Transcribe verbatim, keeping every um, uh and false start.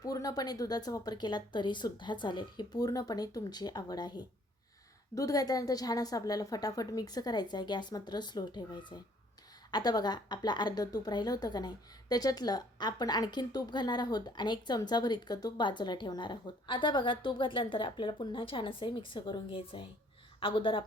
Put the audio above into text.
पूर्णपणे दुधाचा वापर केला तरीसुद्धा चालेल, ही पूर्णपणे तुमची आवड आहे. दूध घातल्यानंतर छान असं आपल्याला फटाफट मिक्स करायचं आहे. गॅस मात्र स्लो ठेवायचा आहे. आता बघा, आपला अर्ध तूप राहिलं होतं का नाही, त्याच्यातलं आपण आणखीन तूप घालणार आहोत आणि एक चमचाभर इतकं तूप बाजूला ठेवणार आहोत. आता बघा, तूप घातल्यानंतर आपल्याला पुन्हा छान असं मिक्स करून घ्यायचं आहे. अगोदर.